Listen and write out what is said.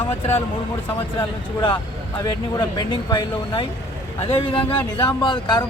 సంవత్సరాలు 3 సంవత్సరాల నుంచి కూడా అవన్నీ కూడా పెండింగ్ ఫైల్లో ఉన్నాయి. అదేవిధంగా నిజామాబాద్.